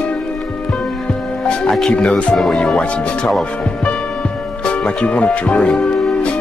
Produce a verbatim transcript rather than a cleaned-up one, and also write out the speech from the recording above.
I keep noticing the way you're watching the telephone, like you want it to ring.